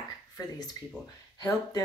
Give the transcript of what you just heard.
For these people. Help them.